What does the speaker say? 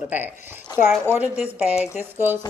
The bag. So I ordered this bag. This goes